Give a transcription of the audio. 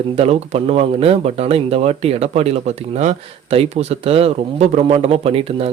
இந்த அளவுக்கு பண்ணுவாங்கன்னு. பட் ஆனால் இந்த வாட்டி எடப்பாடியில் பார்த்தீங்கன்னா தைப்பூசத்தை ரொம்ப பிரம்மாண்டமாக பண்ணிட்டு இருந்தாங்க.